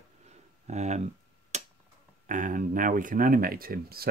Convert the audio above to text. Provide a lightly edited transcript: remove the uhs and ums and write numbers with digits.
And now we can animate him.